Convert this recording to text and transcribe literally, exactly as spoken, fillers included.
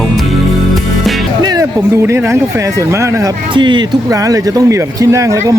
เนี่ยนะผมดูนี่ร้านกาแฟส่วนมากนะครับ ที่ทุกร้านเลยจะต้องมีแบบที่นั่งแล้วก็